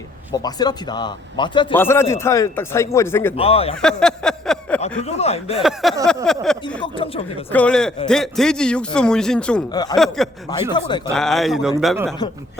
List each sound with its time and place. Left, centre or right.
0.3 s a man's voice: centre
3.3 s speech: left
3.8 s a sound: centre
5.0 s speech: left
5.5 s a man's voice: centre
6.8 s speech: centre
7.5 s a man's voice: centre
10.7 s a man's voice: centre
11.1 s a man's voice: centre